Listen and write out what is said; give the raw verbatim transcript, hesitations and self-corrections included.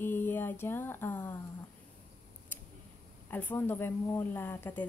Y allá ah, al fondo vemos la catedral.